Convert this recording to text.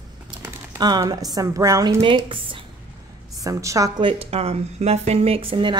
Some brownie mix, some chocolate muffin mix, and then